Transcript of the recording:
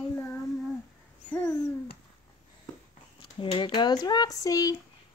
Here goes Roxy.